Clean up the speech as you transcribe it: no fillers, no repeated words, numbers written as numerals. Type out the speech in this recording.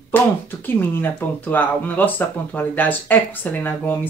Ponto, que menina pontual. O negócio da pontualidade é com Selena Gomez.